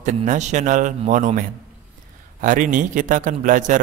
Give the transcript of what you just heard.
The National Monument. Hari ini kita akan belajar.